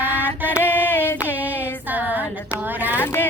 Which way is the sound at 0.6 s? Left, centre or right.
Left.